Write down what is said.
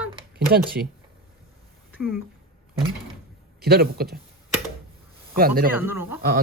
괜찮지? 된 건가? 응? 기다려볼까? 왜 안 내려가지? 안 내려가? 아.